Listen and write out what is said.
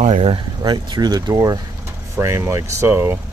Wire right through the door frame like so.